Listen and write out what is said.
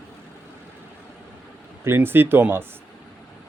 Clincy Thomas.